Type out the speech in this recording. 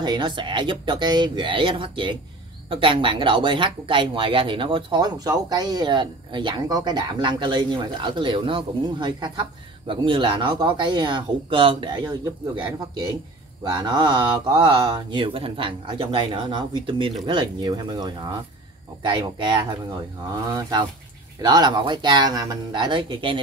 Thì nó sẽ giúp cho cái rễ nó phát triển, nó cân bằng cái độ pH của cây. Ngoài ra thì nó có thối một số cái vẫn có cái đạm lăng kali, nhưng mà ở cái liều nó cũng hơi khá thấp, và cũng như là nó có cái hữu cơ để giúp cho rễ nó phát triển, và nó có nhiều cái thành phần ở trong đây nữa, nó vitamin được rất là nhiều ha mọi người. Họ một cây một ca thôi mọi người. Họ xong thì đó là một cái ca mà mình đã tới cây này.